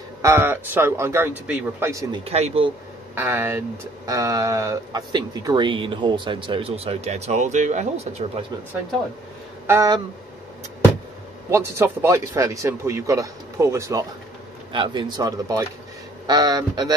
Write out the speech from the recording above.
So I'm going to be replacing the cable, and I think the green hall sensor is also dead, so I'll do a hall sensor replacement at the same time. Once it's off the bike, it's fairly simple. You've got to pull this lot out of the inside of the bike, and